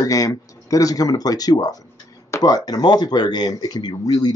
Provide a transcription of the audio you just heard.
Game, that doesn't come into play too often. But in a multiplayer game, it can be really